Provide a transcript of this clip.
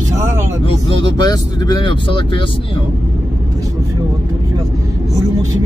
Psa, ale No to pes, kdyby neměl psa, tak to je jasný, no. Pes musí odpočívat. Vodu musím.